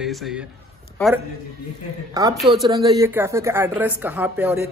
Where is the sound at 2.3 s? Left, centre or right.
Centre.